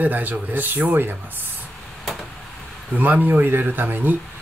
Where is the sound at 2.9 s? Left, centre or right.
Right.